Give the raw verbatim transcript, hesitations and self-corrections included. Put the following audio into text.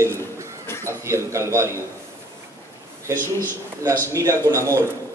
Hacia el Calvario. Jesús las mira con amor.